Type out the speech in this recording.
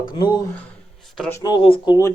Ну, страшного в колоді.